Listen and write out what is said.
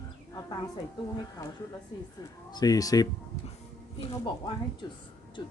เอาตังค์ใส่ตู้ให้เขาชุดละ40 40 พี่เขาบอกว่าให้จุด